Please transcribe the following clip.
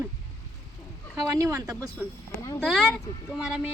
खावा निवांत बसून. तर तुम्हाला मी.